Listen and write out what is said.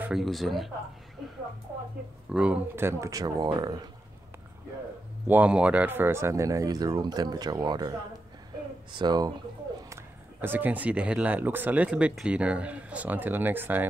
For using room temperature water. Warm water at first, and then I use the room temperature water. So as you can see, the headlight looks a little bit cleaner. So until the next time.